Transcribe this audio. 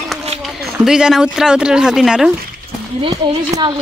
दुईजना उत्रा उत्रा छ तिनीहरू।